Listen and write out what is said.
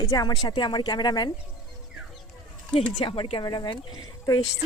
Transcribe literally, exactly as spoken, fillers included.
এই যে আমার সাথে আমার ক্যামেরাম্যান, এই যে আমার ক্যামেরাম্যান। তো এসছি।